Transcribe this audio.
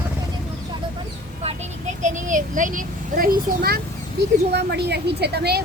અને રોગચાળો પણ ફાટી નીકળે તેને લઈને રહીશોમાં બીક જોવા મળી રહી છે. તમે.